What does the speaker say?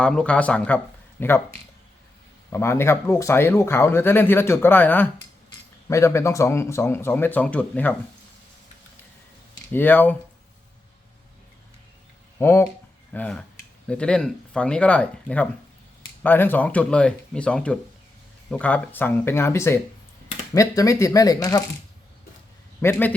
ามลูกค้าสั่งครับนี่ครับ ประมาณนี้ครับลูกใสลูกขาวหรือจะเล่นทีละจุดก็ได้นะ ไม่จำเป็นต้อง2 เม็ด2จุดนี่ครับ เดียว หก หรือจะเล่นฝั่งนี้ก็ได้นะครับ ได้ทั้ง2จุดเลยมี2จุด ลูกค้าสั่งเป็นงานพิเศษ เม็ดจะไม่ติดแม่เหล็กนะครับ เม็ดไม่ติด